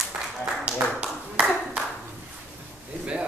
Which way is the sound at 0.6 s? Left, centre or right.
Centre.